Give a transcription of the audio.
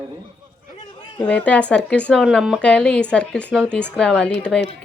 ఇవైతే ఆ సర్కిల్స్లో ఉన్న నిమ్మకాయలు ఈ సర్కిల్స్లోకి తీసుకురావాలి ఇటువైపుకి.